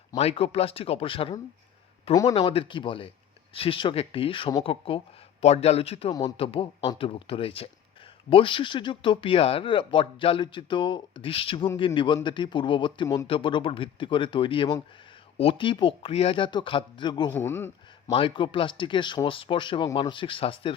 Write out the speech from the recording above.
Microplastic অপসারণ, প্রমাণ আমাদের কি বলে শীর্ষক একটি সমকক্ষ পর্যালোচিত মন্তব্য অন্তর্ভুক্ত রয়েছে। বৈশিষ্ট্যযুক্ত পিয়ার পর্যালোচিত দৃষ্টিভঙ্গির নিবন্ধটি পূর্ববর্তী মন্তব্যের উপর ভিত্তি করে তৈরি এবং অতি প্রক্রিয়াজাত খাদ্য গ্রহণ, মাইক্রোপ্লাস্টিকের সংস্পর্শ এবং মানসিক স্বাস্থ্যের।